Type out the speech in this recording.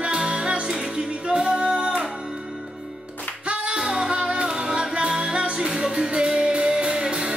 新しい君と Hello hello 新しい僕で。